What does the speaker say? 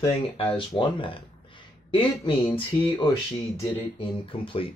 Thing as one man, it means he or she did it in complete.